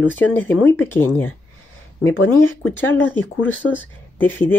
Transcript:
Revolución desde muy pequeña. Me ponía a escuchar los discursos de Fidel.